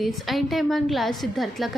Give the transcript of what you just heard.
ऐन टायमान ग्लास सिद्धार्थला.